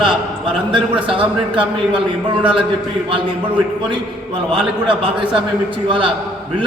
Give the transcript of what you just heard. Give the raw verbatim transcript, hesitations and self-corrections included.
వారందరూ కూడా సగం రేట్ కమ్మి వాళ్ళని ఎంబడి ఉండాలని చెప్పి వాళ్ళని ఎంబడి పెట్టుకొని వాళ్ళ వాళ్ళకి కూడా భాగస్వామ్యం ఇచ్చి వాళ్ళ.